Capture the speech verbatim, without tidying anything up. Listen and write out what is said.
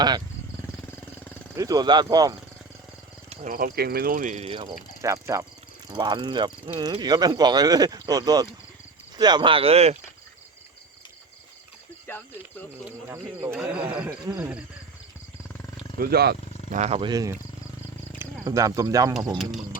าก นี่ส่วนราดพร้อม เขาเก่งเมนูนี่ดีครับผมแซ่บแซ่บหวานแบบอื้อหือกินกับแมงกอกเลยโดดโดด แซ่บมากเลย จำถึงตัว ยำโตเลย สุดยอดนะครับไปที่นี่ น้ำต้มยำครับผม ชิมมึง